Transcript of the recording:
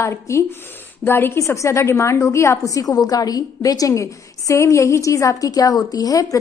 गाड़ी की सबसे ज्यादा डिमांड होगी, आप उसी को वो गाड़ी बेचेंगे। सेम यही चीज आपकी क्या होती है?